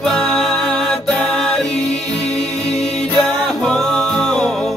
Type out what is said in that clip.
Patarida ho.